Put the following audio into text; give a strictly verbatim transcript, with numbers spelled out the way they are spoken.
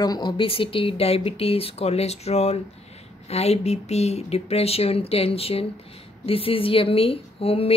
From obesity, diabetes, cholesterol, high B P, depression, tension. This is yummy homemade.